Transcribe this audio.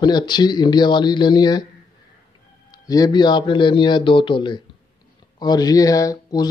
आपने अच्छी इंडिया वाली लेनी है, ये भी आपने लेनी है 2 तोले। और ये है।